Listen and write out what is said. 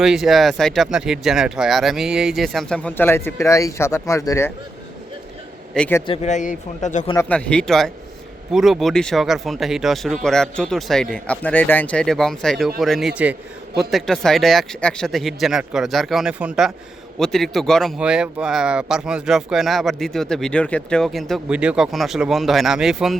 ওই সাইডটা আপনার হিট জেনারেট হয়। আর আমি এই যে স্যামসাং ফোন চালাইছি প্রায় 7-8 মাস ধরে, এই ক্ষেত্রে প্রায় এই ফোনটা যখন আপনার হিট হয়, পুরো বডি সহকার ফোনটা হিট হওয়া শুরু করে। আর চতুর সাইডে আপনার এই ডাইন সাইডে, বাম সাইডে, উপরে, নিচে প্রত্যেকটা সাইডে একসাথে হিট জেনারেট করে, যার কারণে ফোনটা অতিরিক্ত গরম হয়ে পারফরমেন্স ড্রপ করে না। আবার দ্বিতীয়ত ভিডিওর ক্ষেত্রেও কিন্তু ভিডিও কখনো আসলে বন্ধ হয় না। আমি এই ফোন